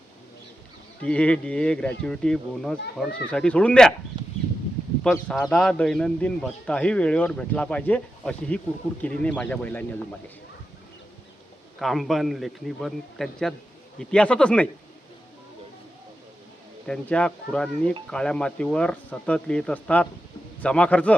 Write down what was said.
TA, DA, gratuity, bonus, fund, society सोडून द्या, पण साधा दैनंदिन भत्ताही वेळेवर भेटला पाहिजे, अशीही कुरकुर केली नाही माझ्या बैलांनी अजून माझ्याशी. काम बंद, लेखणी बंद त्यांच्या इतिहासातच नाही. त्यांच्या खुरांनी काळ्या मातीवर सतत लिहित असतात जमा खर्च.